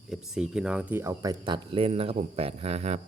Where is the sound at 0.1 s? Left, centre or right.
Centre.